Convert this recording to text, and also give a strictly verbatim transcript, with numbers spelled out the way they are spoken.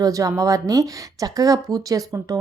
రోజు అమ్మవారిని చక్కగా పూజ చేసుకుంటూ.